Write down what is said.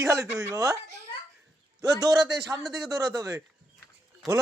খালি তুমি বাবা? তো দৌড়াতে, সামনের দিকে দৌড়াতে হবে।